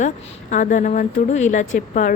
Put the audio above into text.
ఆ ధనవంతుడు ఇలా చెప్పాడు.